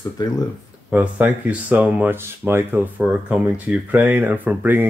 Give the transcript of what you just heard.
That they live. Well, thank you so much, Michael, for coming to Ukraine and for bringing